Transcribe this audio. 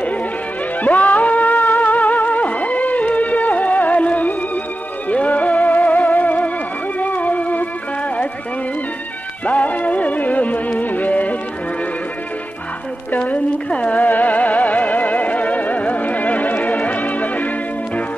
멀지 않은 19 가슴 마음은 왜 좋았던가.